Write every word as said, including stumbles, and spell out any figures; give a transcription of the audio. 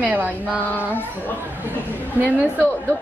名はいます。眠そう。ど